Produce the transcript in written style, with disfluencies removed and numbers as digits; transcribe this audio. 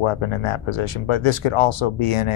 Weapon in that position, but this could also be in